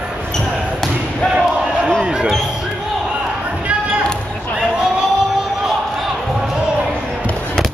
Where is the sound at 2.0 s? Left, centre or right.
Centre.